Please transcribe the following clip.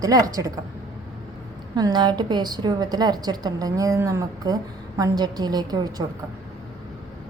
അരച്ചെടുക്കാം. നന്നായിട്ട് പേസ്റ്റ് രൂപത്തിൽ അരച്ചെടുത്തിട്ടുണ്ട്. ഇനി ഇത് നമുക്ക് മൺചട്ടിയിലേക്ക് ഒഴിച്ചു കൊടുക്കാം.